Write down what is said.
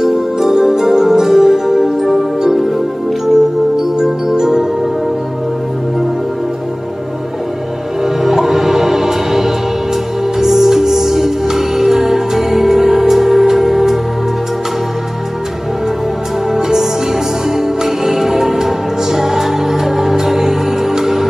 This used to be my playground. This used to be my childhood dream.